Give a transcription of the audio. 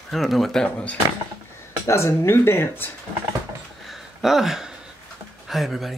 I don't know what that was. That's a new dance. Ah, hi everybody.